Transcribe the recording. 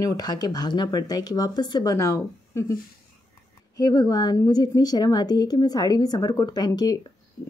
उठा के भागना पड़ता है कि वापस से बनाओ। हे भगवान, मुझे इतनी शर्म आती है कि मैं साड़ी भी समर कोट पहन के।